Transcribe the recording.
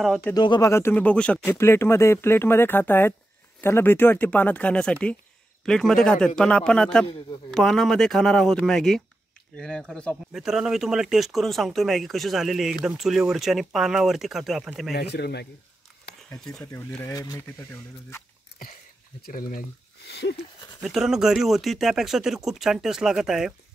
आहोत. ते दोघं बघा, तुम्ही बघू शकता, हे प्लेटमध्ये प्लेटमध्ये खात आहेत. त्यांना भीती वाटते पानात खाण्यासाठी, प्लेटमध्ये खात आहेत. पण आपण आता पानामध्ये खाणार आहोत मॅगी. मित्रांनो, मी तुम्हाला टेस्ट करून सांगतोय मॅगी कशी झालेली आहे. एकदम चुलीवरची आणि पानावरती खातोय आपण ते मॅगी. Natural Maggi. ह्याची इथं ठेवली रे, मीठ इथं ठेवले तुझे. Natural Maggi. मित्रांनो, घरी होती त्यापेक्षा तरी खूप छान टेस्ट लागत आहे.